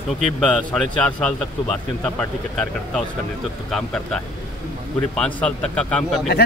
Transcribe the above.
क्योंकि 4.5 साल तक तो भारतीय जनता पार्टी का कार्यकर्ता उसका नेतृत्व काम करता है, पूरे 5 साल तक का काम करने।